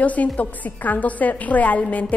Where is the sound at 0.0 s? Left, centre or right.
Left.